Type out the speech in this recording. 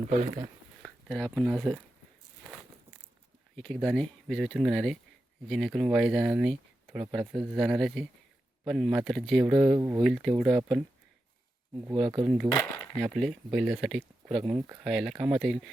पाहू शकता. तर आपण असं एक एक दाणे वेचून घेणार आहे, जेणेकरून वाया जाणार नाही, थोडंफार तर जाणारच आहे, पण मात्र जेवढं होईल तेवढं आपण गोळा करून घेऊ आणि आपले बैलासाठी खुराक म्हणून खायला कामात येईल.